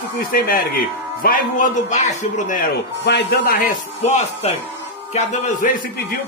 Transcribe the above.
Com Steinberg, vai voando baixo, Brunero, vai dando a resposta que a Damas Race pediu.